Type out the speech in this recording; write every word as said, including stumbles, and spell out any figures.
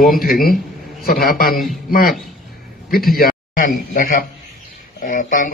รวมถึงสถาบันมาตร วิทยานะครับ ตาม